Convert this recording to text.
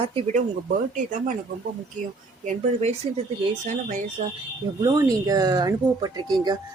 எல்லாத்தையும் விட உங்கள் பர்த்டே தான் எனக்கு ரொம்ப முக்கியம். 80 வயசுன்றது லேசான வயசா? எவ்வளோ நீங்கள் அனுபவப்பட்டிருக்கீங்க.